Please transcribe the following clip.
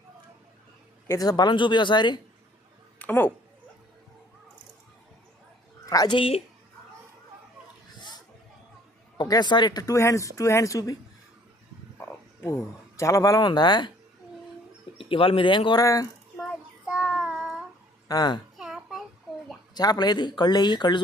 అయితే బలం చూపి ఒకసారి. అమ్మో, ఆ చెయ్యి ఒకేసారి ఇట్లా two hands, two hands చూపి. అబ్బో, చాలా బలం ఉందా? ఇవాళ మీదేం కూర? చేపలు ఏది? కళ్ళు అయ్యి కళ్ళు.